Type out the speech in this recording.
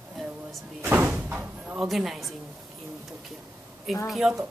Was being organizing in Tokyo, in Kyoto.